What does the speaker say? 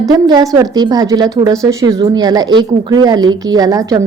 मध्यम गॅसवरती भाजीला थोडंसं शिजून याला एक उकळी आली की याला